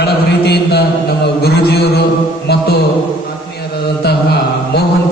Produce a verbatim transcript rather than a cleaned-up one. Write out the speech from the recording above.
ಬಹಳ ಪ್ರೀತಿಯಿಂದ ನಮ್ಮ ಗುರುಜಿಯವರು ಮತ್ತು ಆತ್ಮೀಯರಾದಂತಹ ಮೋಹನ್.